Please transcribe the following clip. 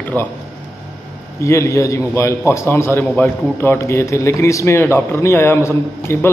Ultra ये लिया जी mobile. Pakistan सारे मोबाइल टूट टाट गए थे, लेकिन इसमें अडाप्टर नहीं आया, मसलन केबल।